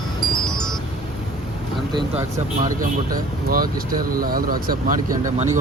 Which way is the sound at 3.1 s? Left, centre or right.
Right.